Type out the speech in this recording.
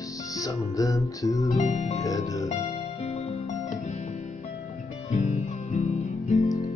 Summon them together.